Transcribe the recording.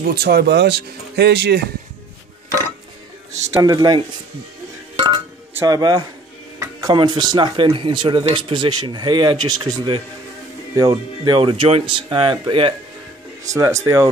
Tie bars. Here's your standard length tie bar, common for snapping in sort of this position here, just because of the older joints. But yeah, so that's the old.